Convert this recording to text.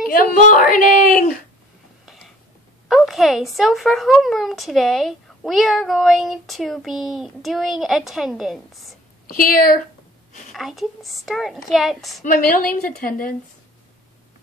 Good morning! Okay, so for homeroom today, we are going to be doing attendance. Here. I didn't start yet. My middle name's Attendance.